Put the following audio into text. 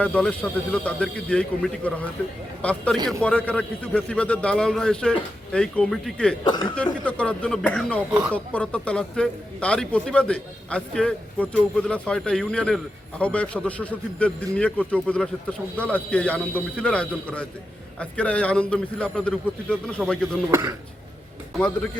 দলের সাথে ছিল তাদেরকে দিয়েই কমিটি করা হয়েছে। 5 তারিখের পরে কারা কিছু ফেসিবাদের দালালরা এসে এই কমিটিকে বিতর্কিত করার জন্য বিভিন্ন অপতৎপরতা চালাচ্ছে। তারই প্রতিবাদে আজকে কচুয়া উপজেলা 6টা ইউনিয়নের আহ্বায়ক সদস্য সচিবদের নিয়ে কচুয়া উপজেলা স্বেচ্ছাসেবক দল আজকে এই আনন্দ মিছিলের আয়োজন করা হয়েছে। আজকের এই আনন্দ মিছিলে আপনাদের উপস্থিত হওয়ার জন্য সবাইকে ধন্যবাদ জানাচ্ছি। আমাদেরকে।